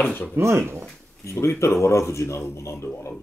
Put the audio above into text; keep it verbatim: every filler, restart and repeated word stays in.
あるでしょうけど。ないの？それ言ったらわらふぢなるもなんで笑う。